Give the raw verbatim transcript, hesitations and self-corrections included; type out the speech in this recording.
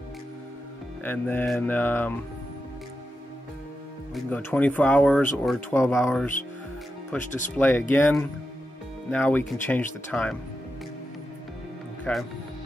And then um, we can go twenty-four hours or twelve hours. Push display again. Now we can change the time. Okay.